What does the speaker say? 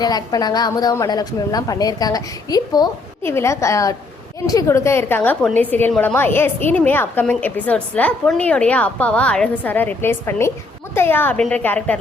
Act பண்ணாங்க. அமுதாவும் மனலட்சுமியும்லாம் பண்ணியிருக்காங்க. இப்போ டிவியில் என்ட்ரி கொடுக்க இருக்காங்க பொன்னி சீரியல் மூலமா. எஸ், இனிமே அப்கமிங் எபிசோட்ஸ்ல பொன்னியோடைய அப்பாவா அழகு சாரை ரிப்ளேஸ் பண்ணி முத்தையா அப்படின்ற கேரக்டர்.